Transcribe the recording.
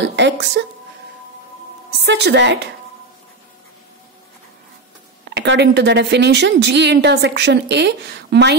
X such that, according to the definition, G intersection A minus